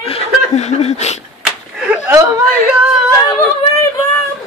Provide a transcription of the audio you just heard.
Oh my god!